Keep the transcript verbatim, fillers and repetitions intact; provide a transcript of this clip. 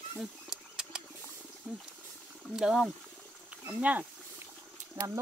Ừ. Ừ. Được không? Ăn nhá. Làm nốt.